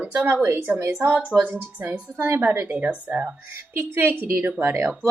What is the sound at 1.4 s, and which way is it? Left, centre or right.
Speech, right.